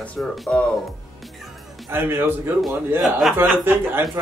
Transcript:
Answer? Oh. I mean, it was a good one. Yeah, I'm trying to think.